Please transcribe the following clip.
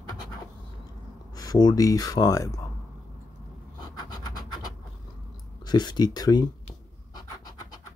45, 53.